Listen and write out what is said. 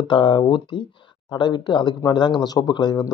ஊற்றி தடவிட்டு அதுக்கு முன்னாடி தாங்க அந்த சோப்பு கலவை வந்து.